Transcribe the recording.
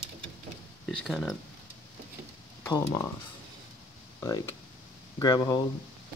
Just kind of pull them off. Like, grab a hold.